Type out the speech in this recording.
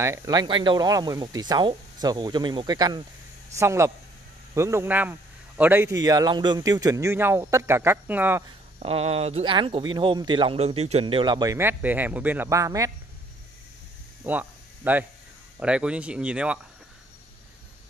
Đấy, loanh quanh đâu đó là 11 tỷ 6, sở hữu cho mình một cái căn song lập hướng Đông Nam. Ở đây thì lòng đường tiêu chuẩn như nhau, tất cả các dự án của Vinhomes thì lòng đường tiêu chuẩn đều là 7 m, về hè một bên là 3 m. Đúng không ạ? Đây, ở đây cô chú chị nhìn thấy không ạ?